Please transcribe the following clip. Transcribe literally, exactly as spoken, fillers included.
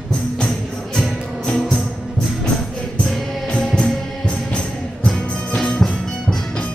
Sueño viejo, más que el tiempo.